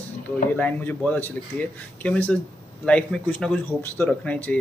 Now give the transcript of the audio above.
तो ये लाइन मुझे बहुत अच्छी लगती है कि हमें लाइफ में कुछ ना कुछ होप्स तो रखना ही चाहिए।